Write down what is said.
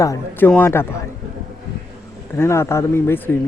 ကြုံရတတ်ပါတယ်။တနင်္လာသားသမီးမိတ်ဆွေ